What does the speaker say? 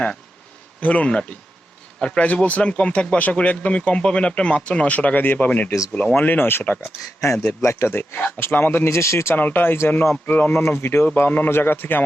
হ্যাঁ, হলো ওড়নাটি। আর প্রাইসে বলছিলাম কম থাকবে, আশা করি একদমই কম পাবেন আপনি, মাত্র 900 টাকা দিয়ে পাবেন এই ড্রেসগুলো, অনলি 900 টাকা। হ্যাঁ দে ব্ল্যাকটা দে। আসলে আমাদের নিজস্ব চ্যানেলটা, এই জন্য আপনারা অন্যান্য ভিডিও বা অন্যান্য জায়গা থেকে।